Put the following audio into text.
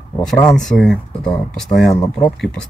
Во Франции. Это постоянно пробки,